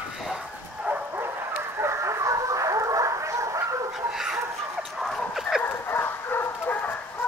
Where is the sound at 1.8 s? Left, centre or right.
Right.